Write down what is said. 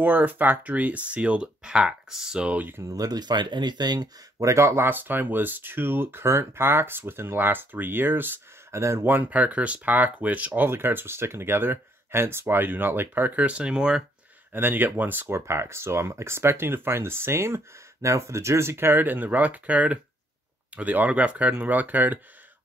4 factory sealed packs. So you can literally find anything. What I got last time was 2 current packs within the last 3 years, and then 1 Parkhurst pack, which all the cards were sticking together, hence why I do not like Parkhurst anymore. And then you get 1 score pack. So I'm expecting to find the same. Now for the jersey card and the relic card, or the autograph card and the relic card,